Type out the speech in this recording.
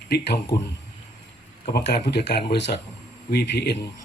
ลิทองกุล กรรมการผู้จัดการบริษัท VPN